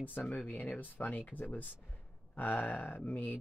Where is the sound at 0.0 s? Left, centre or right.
Left.